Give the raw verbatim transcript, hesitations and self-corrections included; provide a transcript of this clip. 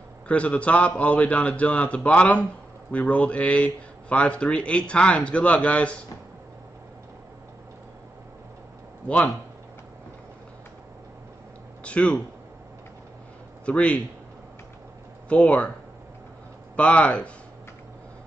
Chris at the top, all the way down to Dylan at the bottom. We rolled a five, three, eight times. Good luck, guys. One, two, three, four, five,